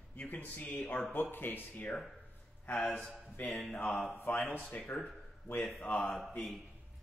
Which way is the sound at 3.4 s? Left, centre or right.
Left.